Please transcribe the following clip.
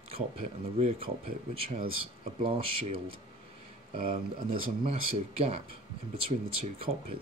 cockpit and the rear cockpit, which has a blast shield, and there's a massive gap in between the two cockpits.